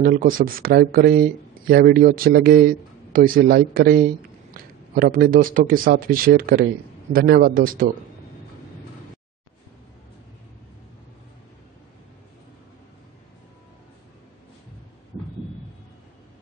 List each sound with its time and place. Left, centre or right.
0.0 s a man's voice: right